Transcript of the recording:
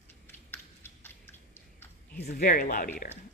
He's a very loud eater.